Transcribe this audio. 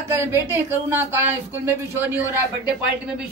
करें बेटे, कोरोना का स्कूल में भी शो नहीं हो रहा है, बर्थडे पार्टी में भी।